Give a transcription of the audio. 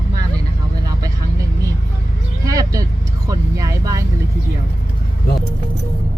มากๆเลยนะคะ เวลาไปครั้งหนึ่งนี่ แทบจะขนย้ายบ้านกันเลยทีเดียว รอบ